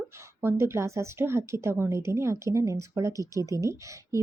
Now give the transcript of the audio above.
ಒಂದು ಗ್ಲಾಸಷ್ಟು ಅಕ್ಕಿ ತೊಗೊಂಡಿದ್ದೀನಿ. ಅಕ್ಕಿನ ನೆನೆಸ್ಕೊಳ್ಳೋಕೆ ಇಕ್ಕಿದ್ದೀನಿ.